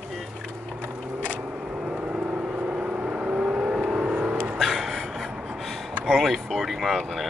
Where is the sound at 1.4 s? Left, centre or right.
Right.